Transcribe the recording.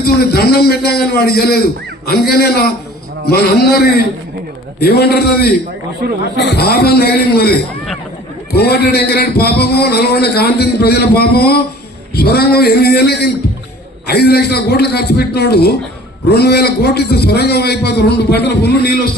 దండం పెట్టినా కానీ వాడు ఇయ్యలేదు. అందుకనే మనందరి ఏమంటారు అది పాపం తగిలింది. మరి కోమటిరెడ్డి వెంకట్రెడ్డి పాపము, నల్గొండ కాంతి ప్రజల పాపము. సొరంగం 8 ఏళ్ళకి 5 లక్షల కోట్లు ఖర్చు పెట్టినాడు. 2000 కోట్లు ఇస్తే సొరంగం అయిపోతే 2 పంటలు ఫుల్ నీళ్ళు వస్తాయి.